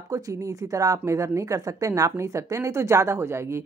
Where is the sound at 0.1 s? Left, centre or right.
Right.